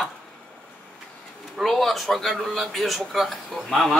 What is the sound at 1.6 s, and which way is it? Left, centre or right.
A man's voice, centre.